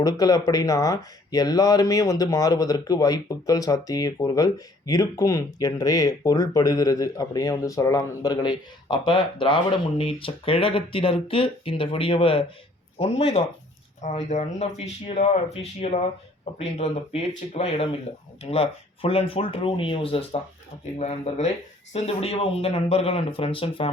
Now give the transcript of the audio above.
கொடுக்கல அப்படின்னா எல்லாருமே வந்து மாறுவதற்கு வாய்ப்புகள் சாத்தியக்கூறுகள் இருக்கும் என்றே பொருள்படுகிறது அப்படின்னு வந்து சொல்லலாம் நண்பர்களே. அப்போ திராவிட முன்னேற்ற கழகத்தினருக்கு இந்த வீடியோவை உண்மைதான், இது அன்அஃபிஷியலாக அஃபிஷியலாக அப்படின்ற அந்த பேச்சுக்கெல்லாம் இடம் இல்லை, ஓகேங்களா? Full and full true newses தான், ஓகேங்களா நண்பர்களே? ஸோ இந்த வீடியோவை உங்கள் நண்பர்கள் and friends and family.